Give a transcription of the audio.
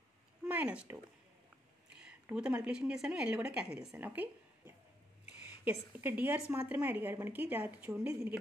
minus 2. 2తో multiplication చేశాను, L కూడా క్యాన్సిల్ చేశాను. ఓకే, ఎస్, ఇక్కడ డిఆర్స్ మాత్రమే అడిగాడు మనకి. జాగ్రత్త చూడండి, దీనికి.